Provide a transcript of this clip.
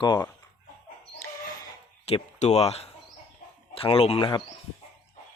ก็ เก็บตัว ถังลมนะครับ